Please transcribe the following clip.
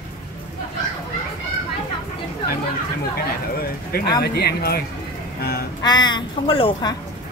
Em mua cái này thử đi. Trứng này là chỉ ăn thôi. À, không có luộc hả?